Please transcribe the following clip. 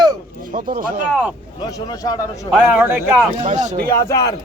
কত? 900, 900, 1800। 18 টাকা, 2000।